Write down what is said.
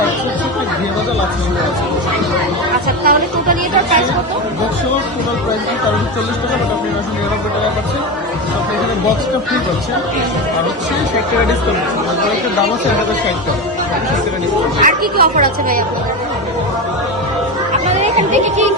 হচ্ছে ঘি ভাজা লাচ্ছি আছে। আচ্ছা, তাহলে টোটালি এটার প্রাইস কত? Box total price 1340 টাকা, বাট আপনি 999 টাকা পাচ্ছেন। আপনি এখানে বক্সটা ফ্রি পাচ্ছেন, আর হচ্ছে 60 টাকা ডিসকাউন্ট পাচ্ছেন। প্রোডাক্টের দাম হচ্ছে 1060 টাকা, 60 টাকা ডিসকাউন্ট। আর কি কি অফার আছে ভাই আপনাদের? আপনাদের এখান থেকে কি?